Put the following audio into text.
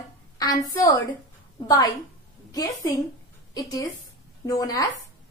Answered by guessing, it is known as